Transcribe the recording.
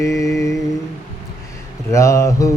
Rahu.